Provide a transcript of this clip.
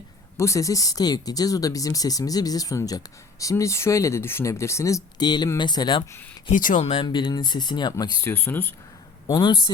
Bu sesi siteye yükleyeceğiz. O da bizim sesimizi bize sunacak. Şimdi şöyle de düşünebilirsiniz. Diyelim mesela hiç olmayan birinin sesini yapmak istiyorsunuz. Onun